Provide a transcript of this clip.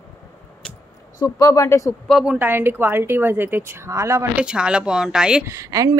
Superb అంటే superb ఉంటాయండి. Quality wise అయితే చాలా అంటే చాలా బాగుంటాయి. అండ్.